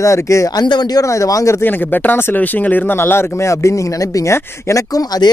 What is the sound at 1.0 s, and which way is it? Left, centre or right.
Speech, left.